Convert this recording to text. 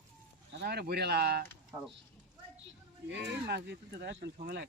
দাদা, আমার বইরালা। এই মাছ দিতে তো এখন সময় লাগে।